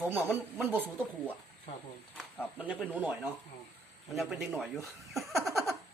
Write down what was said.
ผมอ่ะมันบ่สูตัวผู้อ่ะ ครับผม ครับมันยังเป็นหนูหน่อยเนาะ อ๋อ มันยังเป็นเด็กหน่อยอยู่